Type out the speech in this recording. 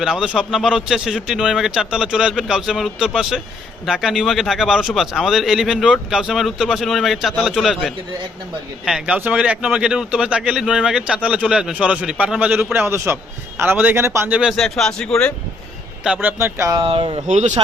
আমাদের shop number হচ্ছে 66 নুরানি market চারতলা চলে আসবেন, গাউসিয়ামের উত্তর পাশে, ঢাকা নিউ মার্কেট, ঢাকা 1205। আমাদের এলিফেন্ট রোড, গাউসিয়ামের উত্তর পাশে, নুরানি মার্কেট চারতলা চলে আসবেন। 1 নম্বর গেট। হ্যাঁ, গাউসিয়া মার্কেট 1 নম্বর গেটের উত্তর পাশে তাকালে নুরানি মার্কেট চারতলা চলে আসবেন সরাসরি, পাঠান বাজারের উপরে আমাদের শপ। আর আমাদের এখানে পাঞ্জাবি আছে 180 করে, তারপরে আপনার হলুদের।